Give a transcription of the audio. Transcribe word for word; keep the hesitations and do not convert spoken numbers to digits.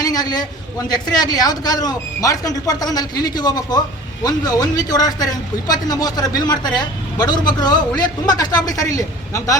ಆಗಲಿ, ಒಂದು ಎಕ್ಸ್ರೇ ಆಗಲಿ, ಯಾವ್ದಕ್ಕಾದ್ರೂ ಮಾಡಿಸ್ಕೊಂಡು ರಿಪೋರ್ಟ್ ತಗೊಂಡು ಅಲ್ಲಿ ಕ್ಲಿನಿಕ್ಕಿಗೆ ಹೋಗ್ಬೇಕು. ಒಂದು ಒಂದು ವೀಕ್ ಓಡಾಡಿಸ್ತಾರೆ, ಇಪ್ಪತ್ತಿಂದ ಮೂವತ್ತು ಸಾವಿರ ಬಿಲ್ ಮಾಡ್ತಾರೆ. ಬಡವ್ರ ಬಗ್ಗರು ಉಳಿಯೋದು ತುಂಬ ಕಷ್ಟ ಆಗ್ಬಿಡಿ ಸರ್ ಇಲ್ಲಿ ನಮ್ಮ.